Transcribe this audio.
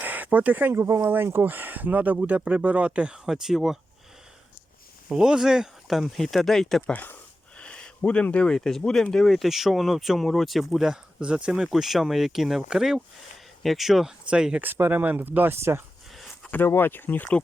Потихеньку, помаленьку треба буде прибирати оці лози там і т.д. і т.п. Будемо дивитись, що воно в цьому році буде за цими кущами, які не вкрив. Якщо цей експеримент вдасться вкривати, ніхто.